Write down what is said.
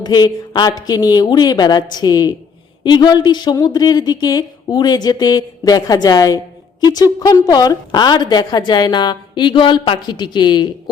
আটকে নিয়ে উড়ে বেড়াচ্ছে। ঈগলটি সমুদ্রের দিকে উড়ে যেতে দেখা যায়। কিছুক্ষণ পর আর দেখা যায় না ঈগল পাখিটিকে।